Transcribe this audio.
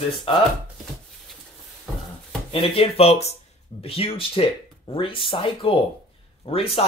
This up. And again, folks, huge tip, recycle. Recycle.